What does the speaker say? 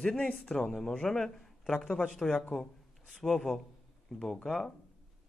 Z jednej strony możemy traktować to jako słowo Boga.